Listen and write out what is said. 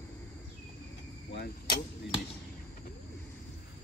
One, two, release.